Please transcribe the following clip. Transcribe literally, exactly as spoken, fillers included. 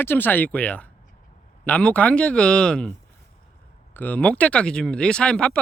점 사 있고요. 나무 간격은 그 목대가 기준입니다. 이게 사인 바빠.